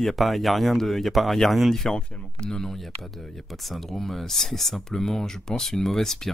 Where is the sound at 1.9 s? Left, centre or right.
Centre.